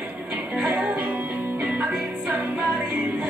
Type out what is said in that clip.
Help, I need somebody.